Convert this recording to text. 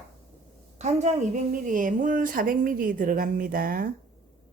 간장 200ml에 물 400ml 들어갑니다.